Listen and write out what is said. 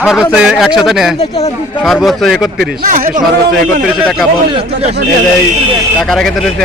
সর্বোচ্চ একসাথে নে, সর্বোচ্চ 31, সর্বোচ্চ 31 টাকা মণ। এই যে টাকারা কিন্তু।